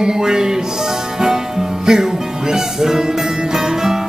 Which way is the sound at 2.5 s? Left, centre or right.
Centre.